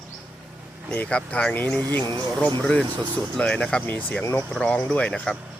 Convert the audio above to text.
นี่ครับทางนี้นี่ยิ่งร่มรื่นสุดๆเลยนะครับ มีเสียงนกร้องด้วยนะครับ